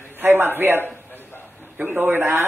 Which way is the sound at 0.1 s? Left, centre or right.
Right.